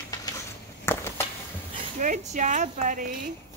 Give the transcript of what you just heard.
Good job, buddy.